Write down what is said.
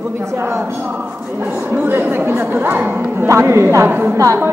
Powiedziała, sznurek taki naturalny. Так, так, так.